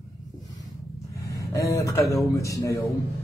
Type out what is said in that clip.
Tqadawem ad tecna-yawem.